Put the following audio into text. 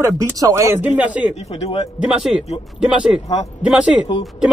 Beat your ass. Give me my shit. You finna do what? Give my shit. Give my shit. Huh? Give my shit. Who? Give my.